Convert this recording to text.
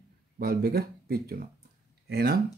Bulb එක පිච්චුණා. එහෙනම්.